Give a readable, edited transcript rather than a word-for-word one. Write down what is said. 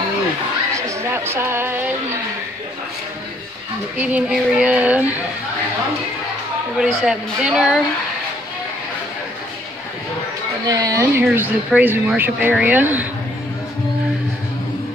This is outside, the eating area. Everybody's having dinner. And then here's the praise and worship area.